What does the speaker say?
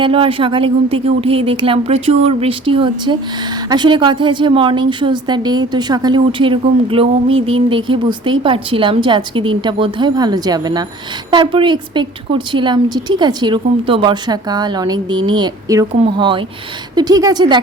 গেল। আর সকালে ঘুম থেকে উঠেই দেখলাম প্রচুর বৃষ্টি হচ্ছে। আসলে কথা আছে morning shows the day, তো সকালে উঠে এরকম গ্লোমি দিন দেখে বুঝতেই পারছিলাম যে আজকে দিনটা বোধহয় ভালো যাবে না। তারপরে এক্সপেক্ট করছিলাম যে ঠিক আছে, এরকম তো বর্ষাকাল, অনেক দিনই এরকম হয়, তো ঠিক আছে।